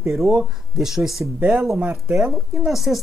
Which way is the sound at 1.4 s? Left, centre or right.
Centre.